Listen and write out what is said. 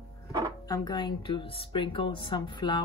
I'm going to sprinkle some flour.